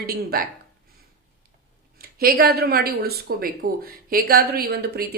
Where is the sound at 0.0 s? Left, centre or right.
Right.